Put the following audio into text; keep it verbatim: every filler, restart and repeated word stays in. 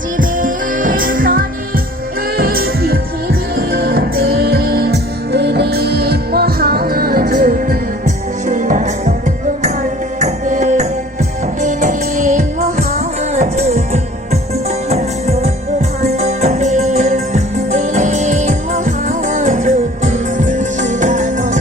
জীবের তরে এই পৃথিবীতে এলেন মহাযোগী শিলানন্দ ভান্তে, এলেন মহাযোগী শিলানন্দ ভান্তে, এলেন মহাযোগী শিলানন্দ।